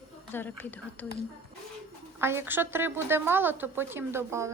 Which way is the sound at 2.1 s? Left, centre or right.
Centre.